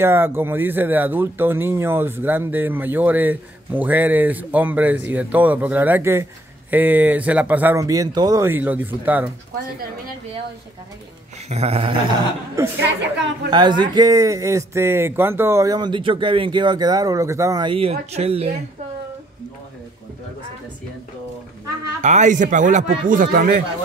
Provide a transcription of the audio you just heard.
Como dice, de adultos, niños, grandes, mayores, mujeres, hombres y de todo, porque la verdad es que se la pasaron bien todos y lo disfrutaron. Cuando termine el video dice que arreglen. Gracias, como por Así que, ¿cuánto habíamos dicho, Kevin, que iba a quedar o lo que estaban ahí, el chile? No, conté algo 700. Ajá. Ah, y se pagó las pupusas también.